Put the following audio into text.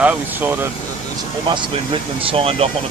We sort of, it must have been written and signed off on a